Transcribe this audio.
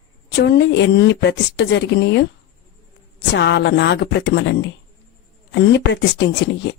చూడండి ఎన్ని ప్రతిష్ట జరిగినాయో. చాలా నాగప్రతిమలండి, అన్ని ప్రతిష్ఠించినవి.